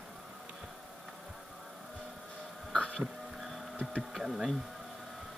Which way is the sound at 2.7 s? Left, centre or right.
Left.